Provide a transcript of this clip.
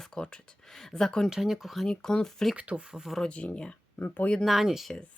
Zaskoczyć. Zakończenie, kochani, konfliktów w rodzinie, pojednanie się.